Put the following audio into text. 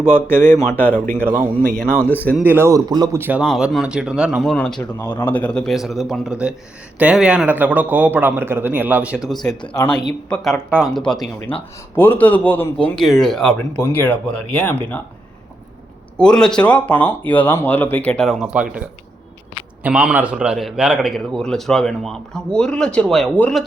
எதிர்பார்க்கவே மாட்டார் அப்படிங்கிறதான் உண்மை. ஏன்னா வந்து செந்தில ஒரு புள்ளப்பூச்சியாக தான் அவர் நினச்சிட்டு இருந்தார், நம்மளும் நினச்சிட்டு இருந்தோம். அவர் நடந்துக்கிறது, பேசுறது, பண்ணுறது, தேவையான இடத்துல கூட கோவப்படாமல் இருக்கிறதுன்னு எல்லா விஷயத்துக்கும் சேர்த்து. ஆனால் இப்போ கரெக்டாக வந்து பார்த்திங்க அப்படின்னா பொறுத்தது போதும் பொங்கி எழு அப்படின்னு பொங்கி எழ போகிறார். ஏன் அப்படின்னா 1 லட்ச ரூபா பணம் இவர் தான் முதல்ல போய் கேட்டார் அவங்க அப்பா கிட்ட. என் மாமனார் சொல்கிறாரு, வேலை கிடைக்கிறதுக்கு 1 லட்ச ரூபா வேணுமா அப்படின்னா, 1 லட்ச ரூபாயா? 1 லட்ச